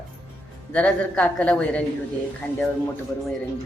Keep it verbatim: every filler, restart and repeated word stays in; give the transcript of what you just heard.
जरा जर काकाला वैरण घेऊ दे, खांद्यावर मोठभर वैरण घेऊ.